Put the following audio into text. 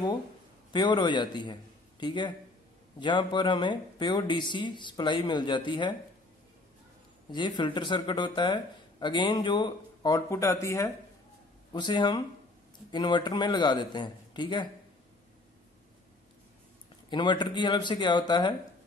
वो प्योर हो जाती है, ठीक है, जहां पर हमें pure DC supply मिल जाती है। ये फिल्टर सर्किट होता है। अगेन जो आउटपुट आती है उसे हम इन्वर्टर में लगा देते हैं, ठीक है। इन्वर्टर की हेल्प से क्या होता है?